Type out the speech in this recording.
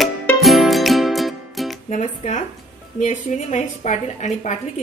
नमस्कार, मी अश्विनी महेश पाटील आणि पाटील.